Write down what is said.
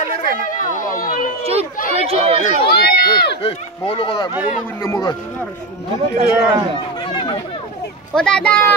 Mogolo go kae? Mogolo o winne mo kae? O tata.